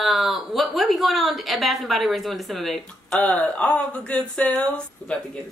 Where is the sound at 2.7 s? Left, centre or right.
Centre.